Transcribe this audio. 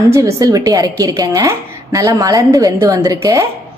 5 whistle விட்டு இறக்கியிருக்கேங்க. நல்லா மலர்ந்து வெந்து வந்திருக்கு.